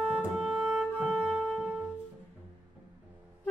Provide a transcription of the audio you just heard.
(no speech)